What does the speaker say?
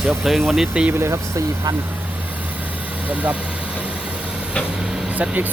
เชื้อเพลิงวันนี้ตีไปเลยครับ 4,000สำหรับ ZX.